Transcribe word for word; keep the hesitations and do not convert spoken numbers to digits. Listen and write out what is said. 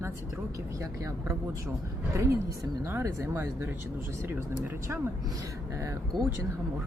Років, як я проводжу тренінги, семінари, займаюся, до речі, дуже серйозними речами, е, коучингом.